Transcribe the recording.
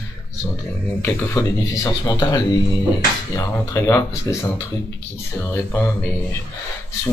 Ce sont quelquefois des déficiences mentales et c'est vraiment très grave parce que c'est un truc qui se répand, mais sous